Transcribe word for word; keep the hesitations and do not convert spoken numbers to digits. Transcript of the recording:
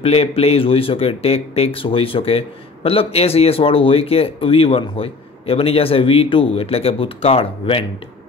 Play plays હોઈ શકે, tech tax હોઈ શકે, મતલબ એસ એસ વાળું હોય કે વી વન હોય, એ બની જશે વી ટુ, એટલે કે ભૂતકાળ, વેન્ટ.